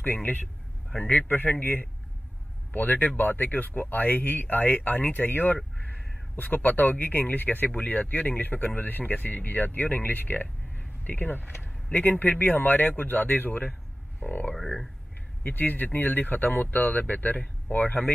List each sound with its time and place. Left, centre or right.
0.0 s speech: left
0.9 s a man's voice: left
1.3 s speech: left
15.4 s speech: left